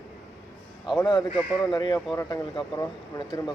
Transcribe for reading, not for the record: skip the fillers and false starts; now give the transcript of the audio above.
அவனும் அதுக்கப்புறம் நிறைய போராட்டங்களுக்கு அப்புறம் இவனை திரும்ப.